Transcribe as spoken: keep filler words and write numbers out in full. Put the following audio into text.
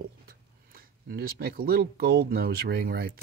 And just make a little gold nose ring right